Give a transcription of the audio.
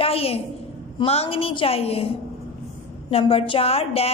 चाहिए, मांगनी चाहिए। नंबर 4।